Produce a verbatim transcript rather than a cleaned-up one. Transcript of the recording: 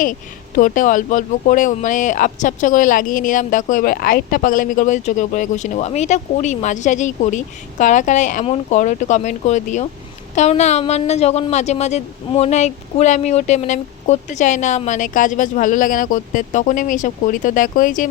ঠোঁটে অল্প অল্প করে মানে আবছা আবছা করে লাগিয়ে নিলাম। দেখো এবার আরেকটা পাগলামি করবো, চোখের উপরে ঘষে নেবো। আমি এটা করি, মাঝে সাঝেই করি। কারা কারা এমন করো একটু কমেন্ট করে দিও। কেননা আমার না যখন মাঝে মাঝে মনে হয় কুড়ামি ওঠে, মানে আমি করতে চাই না, মানে কাজ বাজ ভালো লাগে না করতে, তখনই আমি এসব করি। তো দেখো এই যে।